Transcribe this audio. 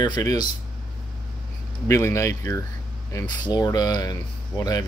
If it is Billy Napier in Florida and what have